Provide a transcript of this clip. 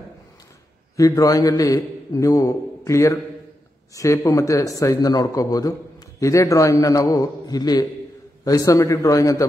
ಈ ಡ್ರಾಯಿಂಗಲ್ಲಿ ನೀವು ಕ್ಲಿಯರ್ ಶೇಪು ಮತ್ತು ಸೈಜ್ನ ನೋಡ್ಕೋಬೋದು. ಇದೇ ಡ್ರಾಯಿಂಗ್ನ ನಾವು ಇಲ್ಲಿ ಐಸೋಮೆಟ್ರಿಕ್ ಡ್ರಾಯಿಂಗ್ ಅಂತ.